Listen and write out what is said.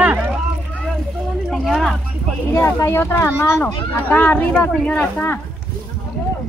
Señora, mire, acá hay otra mano. Acá arriba, señora, acá.